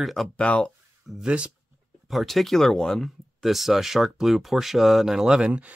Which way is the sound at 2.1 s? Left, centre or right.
Centre.